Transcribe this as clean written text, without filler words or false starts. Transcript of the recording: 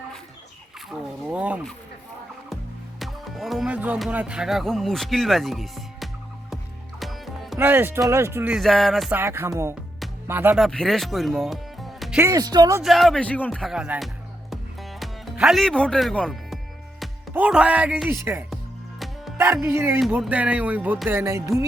গরম, গরমের যন্ত্রণায় থাকা খুব মুশকিল বাজি গেছে। না স্টলে স্টলে যায় না চা খামো, মাথাটা ফ্রেশ করমো, সেই স্টলও যাওয়া বেশিক্ষণ থাকা যায় না, খালি ভোটের গল্প। ভোট হয়ে গেছি শেষ, তার কিসের এই ভোট দেয় নাই ওই ভোট দেয় নাই। দুনিয়া।